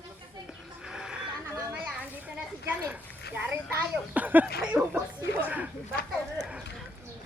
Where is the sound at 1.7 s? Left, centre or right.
Centre.